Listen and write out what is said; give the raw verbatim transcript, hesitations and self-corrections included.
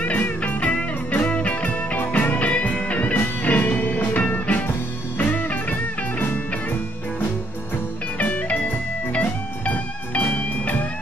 (no speech)